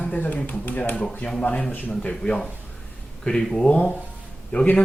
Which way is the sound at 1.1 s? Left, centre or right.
Centre.